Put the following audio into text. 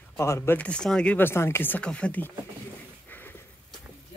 और बल्तिस्तान गिलगित की सकाफती।